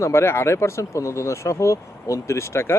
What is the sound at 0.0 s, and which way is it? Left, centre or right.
Speech, left.